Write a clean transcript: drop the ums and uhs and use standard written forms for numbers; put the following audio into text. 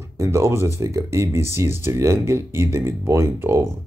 In the opposite figure, ABC is triangle, E the midpoint of.